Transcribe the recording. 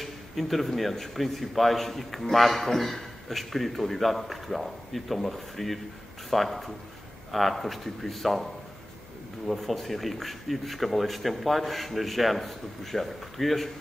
Intervenientes principais e que marcam a espiritualidade de Portugal. E estou-me a referir, de facto, à Constituição do Afonso Henriques e dos Cavaleiros Templários, na gênese do projeto português.